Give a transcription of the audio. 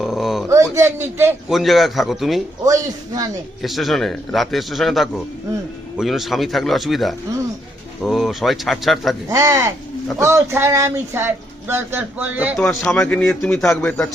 ওই যে নিতে। কোন জায়গায় থাকো তুমি? ওই স্থানে। স্টেশনে? রাতে স্টেশনে থাকো? হুম। ওই জন্য স্বামী থাকলে অসুবিধা। হুম। ও, সবাই ছাড় ছাড় থাকে। হ্যাঁ, ও ছাড় আমি ছাড়, দরকার পড়লে। তোমার স্বামীকে নিয়ে তুমি থাকবে, তার।